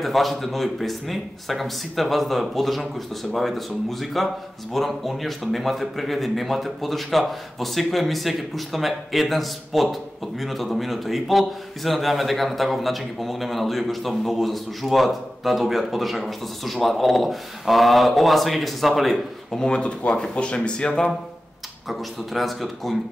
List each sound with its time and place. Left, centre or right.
0.0 s a man's voice: centre
19.6 s speech: centre
21.8 s a man's voice: centre